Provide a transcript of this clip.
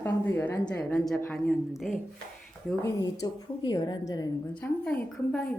방도 11자, 11자 반이었는데 여기는 이쪽 폭이 11자라는 건 상당히 큰 방이.